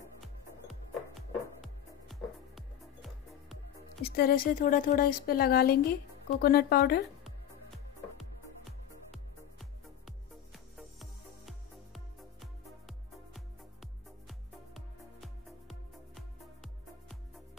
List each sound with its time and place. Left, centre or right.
0.2 s music: centre
4.0 s speech: left
8.2 s music: centre